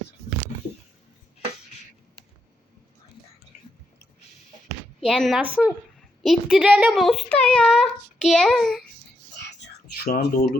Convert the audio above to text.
Ya nasıl? İttirelim usta ya. Gel. Şu an doldur.